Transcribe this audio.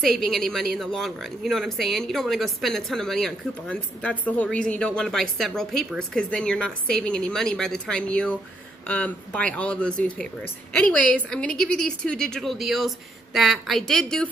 Saving any money in the long run. You know what I'm saying? You don't want to go spend a ton of money on coupons. That's the whole reason you don't want to buy several papers, because then you're not saving any money by the time you buy all of those newspapers. Anyways, I'm going to give you these two digital deals that I did do.